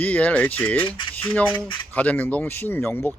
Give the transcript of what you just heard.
DLH 신용 가전냉동 신영복.